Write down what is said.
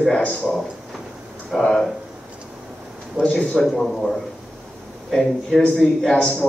Asphalt. Let's just flick one more. And here's the asphalt.